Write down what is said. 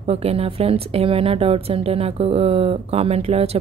ఓకేనా ఫ్రెండ్స్? ఏమైనా డౌట్స్ ఉంటే నాకు కామెంట్లో.